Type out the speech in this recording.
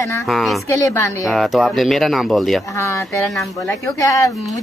ना। हाँ। इसके लिए बांधी है। हाँ, तो आपने मेरा नाम बोल दिया। हाँ, तेरा नाम बोला क्योंकि।